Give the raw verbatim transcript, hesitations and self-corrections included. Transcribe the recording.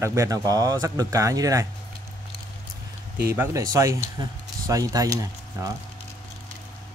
Đặc biệt là có rắc đực cá như thế này thì bác có thể xoay xoay tay như này đó.